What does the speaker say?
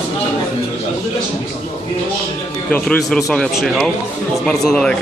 Piotruś z Wrocławia przyjechał, z bardzo daleka.